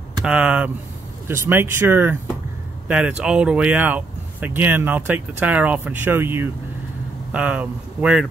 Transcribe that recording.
Just make sure that it's all the way out. Again, I'll take the tire off and show you where to